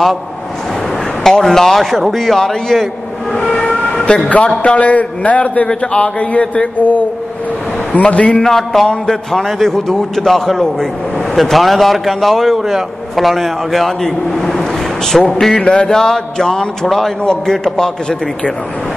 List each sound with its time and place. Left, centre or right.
1.2 s a man's voice: centre
3.8 s vehicle: left
4.6 s a man's voice: left
8.4 s a man's voice: centre
9.4 s a man's voice: centre
15.5 s a sound: left
15.9 s a man's voice: centre
17.2 s a sound: centre
17.6 s a man's voice: centre